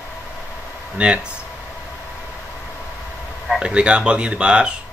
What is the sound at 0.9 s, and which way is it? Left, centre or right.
Speech, centre.